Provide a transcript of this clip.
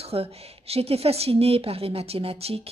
J'étais fascinée par les mathématiques.